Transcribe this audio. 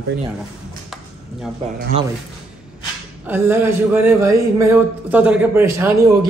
पे नहीं आ रहा, यहाँ पे आ रहा। हाँ भाई अल्लाह का शुक्र है भाई, मैं उतर उतर के परेशानी हो गई।